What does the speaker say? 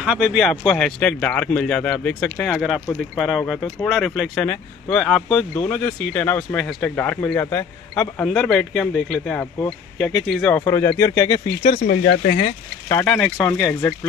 यहाँ पे भी आपको हैशटैग डार्क मिल जाता है, आप देख सकते हैं। अगर आपको दिख पा रहा होगा तो थोड़ा रिफ्लेक्शन है, तो आपको दोनों जो सीट है ना उसमें हैशटैग डार्क मिल जाता है। अब अंदर बैठ के हम देख लेते हैं आपको क्या क्या चीज़ें ऑफर हो जाती है और क्या क्या फीचर्स मिल जाते हैं टाटा नेक्सॉन के XZ।